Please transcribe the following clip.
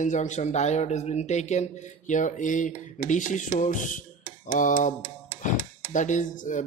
Junction diode has been taken. Here a DC source that is